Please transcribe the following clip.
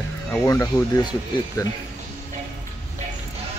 I wonder who deals with it then.